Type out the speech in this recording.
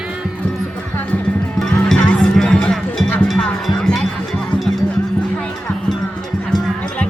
สุขภาพแข็งแรงนะคะสีแดงคืออั่งเปาและเหรียญ ให้กับ